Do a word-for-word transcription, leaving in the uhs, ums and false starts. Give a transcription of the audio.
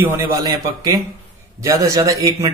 होने वाले हैं पक्के, ज्यादा से ज्यादा एक मिनट।